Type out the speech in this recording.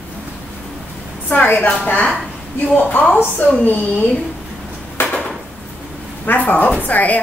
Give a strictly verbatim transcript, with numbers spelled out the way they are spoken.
Sorry about that. You will also need, my fault, sorry.